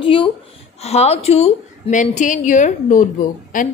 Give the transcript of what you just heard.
You how to maintain your notebook and.